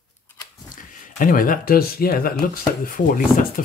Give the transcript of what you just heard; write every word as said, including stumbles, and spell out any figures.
Anyway, that does, yeah, that looks like the four. At least that's the